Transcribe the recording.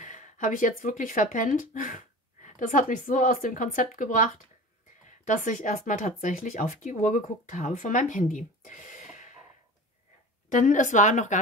Habe ich jetzt wirklich verpennt? Das hat mich so aus dem Konzept gebracht, dass ich erstmal tatsächlich auf die Uhr geguckt habe von meinem Handy. Denn es war noch gar